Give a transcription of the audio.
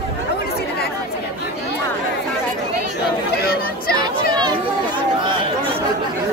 I want to see the back again.